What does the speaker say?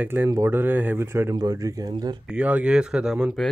Neckline border है heavy thread embroidery के अंदर। ये आ गया है इसका दामन पैच।